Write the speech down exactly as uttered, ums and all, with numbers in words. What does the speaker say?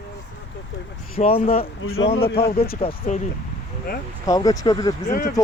Şu anda şu anda kavga çıkar, söyleyeyim. Kavga çıkabilir. Bizimki.